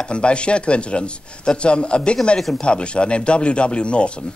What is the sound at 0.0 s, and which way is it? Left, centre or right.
Speech, left.